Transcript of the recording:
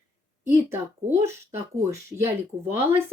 І також я лікувалася.